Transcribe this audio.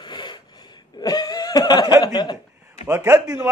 Waa kaa diidnay, waa kaa diidnay.